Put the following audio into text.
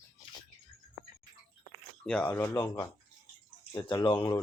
เดี๋ยวเอารถลงก่อน เดี๋ยวจะลองลุ้น